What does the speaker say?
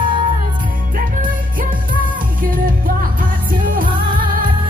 Baby, we can make it if we're heart to heart.